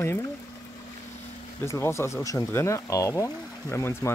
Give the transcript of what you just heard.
Himmel. Ein bisschen Wasser ist auch schon drin, aber wenn wir uns mal